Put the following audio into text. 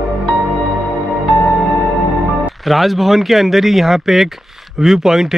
राजभवन के अंदर ही यहाँ पे एक व्यू पॉइंट है।